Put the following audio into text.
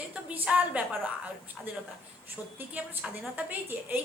এই তো বিশাল ব্যাপার স্বাধীনতা। সত্যি কি আমরা স্বাধীনতা পেয়েছি? এই।